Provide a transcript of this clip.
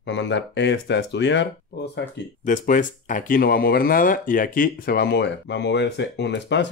Va a mandar esta a estudiar, pues aquí. Después aquí no va a mover nada y aquí se va a mover. Va a moverse un espacio.